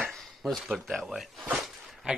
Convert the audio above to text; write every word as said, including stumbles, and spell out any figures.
Let's put it that way. I